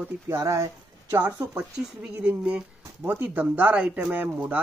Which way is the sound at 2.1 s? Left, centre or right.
Right.